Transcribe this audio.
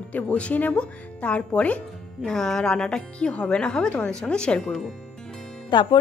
বসিয়ে নেব, তারপরে রান্নাটা কি হবে না হবে তোমাদের সঙ্গে শেয়ার করব। তারপর।